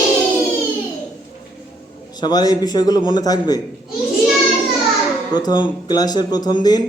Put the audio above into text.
সবার এই বিষয়গুলো মনে থাকবে? প্রথম ক্লাসের প্রথম দিন।